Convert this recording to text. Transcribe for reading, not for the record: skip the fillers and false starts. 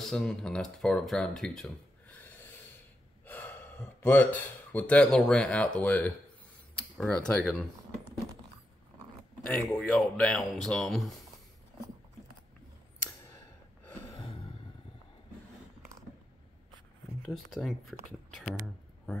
And that's the part I'm trying to teach them. But with that little rant out the way, we're gonna take and angle y'all down some. This thing freaking turn right.